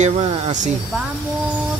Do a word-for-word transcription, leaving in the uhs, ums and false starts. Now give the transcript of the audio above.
Lleva así. Vamos.